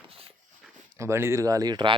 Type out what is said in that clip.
బండి తిరగాలి.